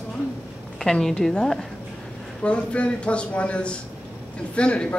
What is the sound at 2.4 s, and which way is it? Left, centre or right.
Speech, left.